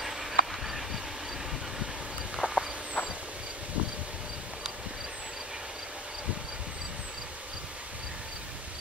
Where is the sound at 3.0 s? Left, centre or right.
Left.